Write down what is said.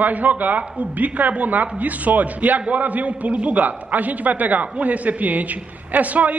Vai jogar o bicarbonato de sódio. E agora vem um pulo do gato. A gente vai pegar um recipiente, é só